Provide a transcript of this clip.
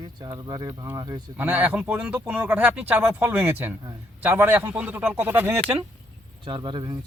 চারবারে ভাঙা হয়েছে। মানে এখন পর্যন্ত 15 কাঠায় আপনি চারবার ফল ভেঙেছেন। হ্যাঁ। চারবারে এখন পর্যন্ত টোটাল কতটা ভেঙেছেন? চারবারে ভেঙেছি।